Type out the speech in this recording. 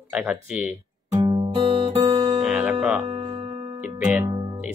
ไปคอร์ด G แล้วก็ ดีดเบส